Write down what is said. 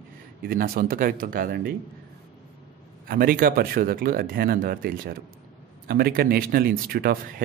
ఇది నా సొంత కవిత్వం కాదండి, అమెరికా పరిశోధకులు అధ్యయనం ద్వారా తేల్చారు. America National Institute of